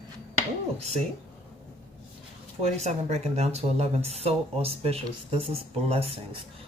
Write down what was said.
Oh, see? 47 breaking down to 11. So auspicious. This is blessings.